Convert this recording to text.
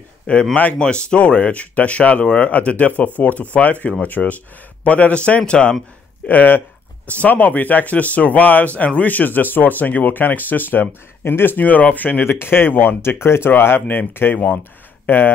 Magma storage that shallower at the depth of 4 to 5 kilometers, but at the same time, some of it actually survives and reaches the Svartsengi volcanic system. In this new eruption, in the K1, the crater I have named K1.